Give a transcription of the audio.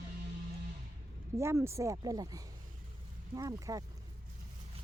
ยำแซ่บเลยล่ะนี่ งามคัก